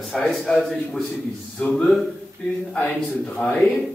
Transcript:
Das heißt also, ich muss hier die Summe bilden, 1 und 3.